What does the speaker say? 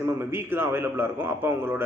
Week தான் அவைலபிளாக இருக்கும். அப்போ அவங்களோட.